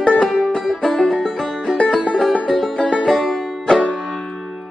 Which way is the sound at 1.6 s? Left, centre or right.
Left.